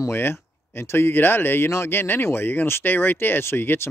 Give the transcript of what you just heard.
Until you get out of there, you're not getting anywhere. You're going to stay right there. So you get some